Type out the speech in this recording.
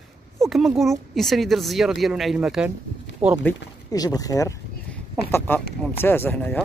وكما نقولوا الإنسان يدير الزيارة ديالو لعين المكان وربي يجيب الخير. منطقة ممتازة هنايا.